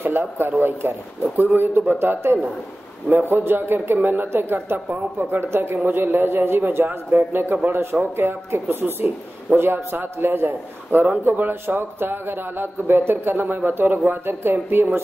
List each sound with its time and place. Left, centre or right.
0.0 s a man's voice: right